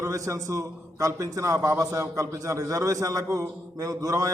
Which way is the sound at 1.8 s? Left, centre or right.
Right.